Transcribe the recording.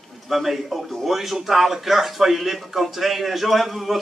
Waarmee je ook de horizontale kracht van je lippen kan trainen. En zo hebben we wat.